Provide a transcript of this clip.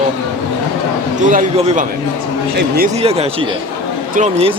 ကြိုးစားပြီးပြောပြပါမယ်။အဲ့မြင်းစီးတဲ့ခံရှိတယ်ကျွန်တော်မြင်း